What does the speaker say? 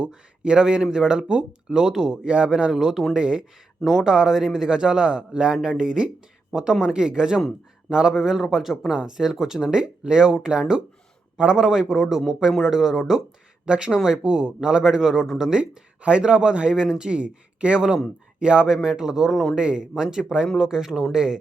28 వెడల్పు, లోతు 54 లోతు ఉండే 168 గజాల ల్యాండ్ అండి ఇది. మొత్తం మనకి గజం 40,000 రూపాయల చొప్పున సేల్కి వచ్చిందండి. Layout land. పడమర వైపు రోడ్డు 33 అడుగుల రోడ్డు, దక్షిణం వైపు 40 అడుగుల రోడ్డు ఉంటుంది. హైదరాబాద్ హైవే నుంచి కేవలం 50 మీటర్ల దూరంలో ఉండే మంచి ప్రైమ్ లొకేషన్లో ఉండే.